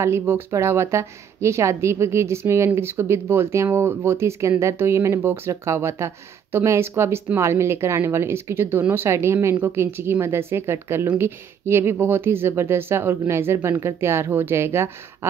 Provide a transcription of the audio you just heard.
खाली बॉक्स पड़ा हुआ था, ये शादी की जिसमें यानी कि जिसको बिद बोलते हैं वो थी इसके अंदर, तो ये मैंने बॉक्स रखा हुआ था, तो मैं इसको अब इस्तेमाल में लेकर आने वाली हूँ। इसकी जो दोनों साइडें हैं मैं इनको कैंची की मदद से कट कर लूँगी। ये भी बहुत ही ज़बरदस्त सा ऑर्गेनाइज़र बनकर तैयार हो जाएगा।